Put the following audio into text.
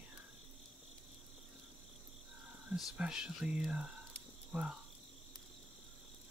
Especially, uh, well,